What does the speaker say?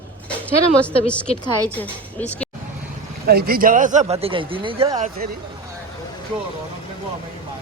છે ને, મસ્ત બિસ્કિટ ખાય છે, બિસ્કિટ. અહીંથી જવાય છે ભતી, અહીંથી નહીં જવાય આ શેરી.